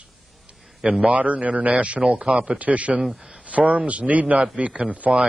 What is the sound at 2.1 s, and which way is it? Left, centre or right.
Speech, right.